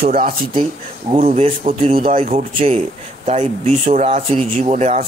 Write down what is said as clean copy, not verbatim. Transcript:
রাশিতেই গুরু বৃহস্পতির উদয় ঘটছে, তাই বৃষ রাশির জীবনে।